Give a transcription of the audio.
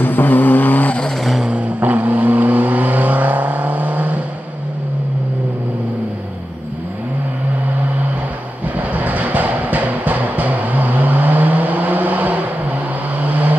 (no speech)